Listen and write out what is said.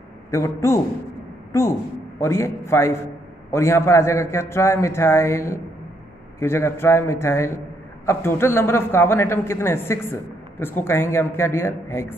देखो 2 2 और ये 5, और यहाँ पर आ जाएगा क्या, ट्राईमिथाइल, क्या हो जाएगा ट्राईमिथाइल। अब total number of carbon atom कितने हैं, 6, तो इसको कहेंगे हम क्या डियर, हेक्स।